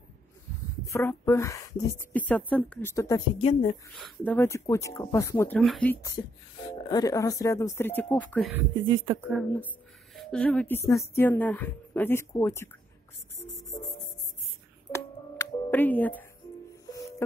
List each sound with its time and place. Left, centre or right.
0.8 s a woman's voice: centre
4.2 s a woman's voice: centre
6.9 s a woman's voice: centre
8.8 s speech: centre
9.2 s a woman's voice: centre
14.9 s music: centre